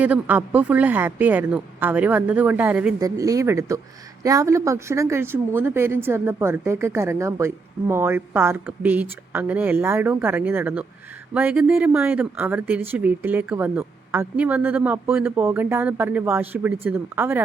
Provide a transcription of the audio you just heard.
ഇതും Appu full happy ആയിരുന്നു. അവർ വന്നതുകൊണ്ട് അരവിന്ദൻ ലീവ് എടുത്തു. രാവിലെ ഭക്ഷണം കഴിച്ച് മൂന്ന് പേരും ചേർന്ന് പുറത്തേക്ക് കറങ്ങാൻ പോയി. മോൾ, പാർക്ക്, ബീച്ച് അങ്ങനെ എല്ലായിടവും കറങ്ങി നടന്നു. വൈകുന്നേരമായതും അവർ തിരിച്ച് വീട്ടിലേക്ക് വന്നു. അഗ്നി വന്നതും അപ്പു ഇന്ന് പോകണ്ടാന്ന് പറഞ്ഞ് വാശി പിടിച്ചതും അവർ.